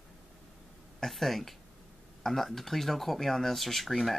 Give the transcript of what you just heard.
I think. I'm not. Please don't quote me on this or scream at